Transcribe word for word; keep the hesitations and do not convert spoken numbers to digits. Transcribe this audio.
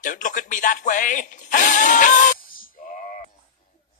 Don't look at me that way. Help!